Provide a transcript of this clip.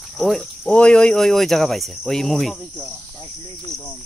ওই ওই ওই ওই ওই জায়গা পাইছে ওই মুভি।